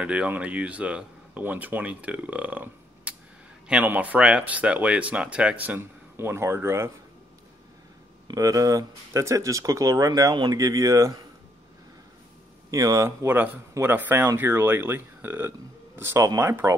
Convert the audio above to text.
I'm going to use the 120 to handle my fraps. That way it's not taxing one hard drive. But that's it. Just a quick little rundown. I want to give you, what I found here lately to solve my problem.